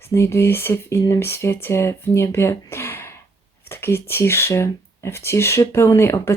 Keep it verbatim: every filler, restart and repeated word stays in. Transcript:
Znajduję się w innym świecie, w niebie, w takiej ciszy, w ciszy pełnej obecności.